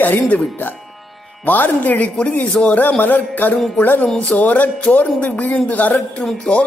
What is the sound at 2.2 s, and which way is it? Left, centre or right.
Speech, left.